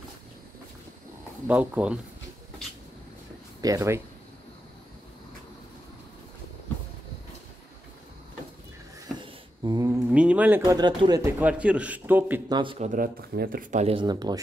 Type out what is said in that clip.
Балкон. Первый. Минимальная квадратура этой квартиры 115 квадратных метров полезная площадь.